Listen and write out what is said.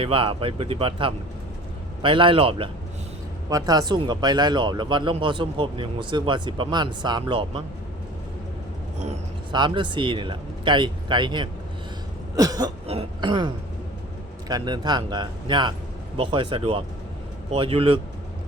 ว่าไปปฏิบัติธรรม ไปหลายรอบแล้ว วัดท่าซุงก็ไปหลายรอบแล้ว วัดหลวงพ่อสมภพนี่รู้สึกว่าสิประมาณสามรอบมั้ง สามหรือสี่นี่แหละ ไกล ไกลแฮง การเดินทางก็ยาก บ่ค่อยสะดวก เพราะว่าอยู่ลึก